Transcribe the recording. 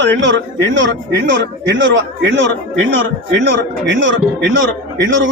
800 800 800 800 രൂപ, 800 800 800 800 800 800.